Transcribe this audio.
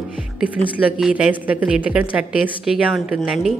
టిఫిన్స్లోకి, రైస్లోకి, దేంట్లో చాలా టేస్టీగా ఉంటుందండి.